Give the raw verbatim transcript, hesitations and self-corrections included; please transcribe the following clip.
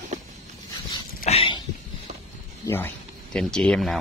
Rồi, thì anh chị em nào.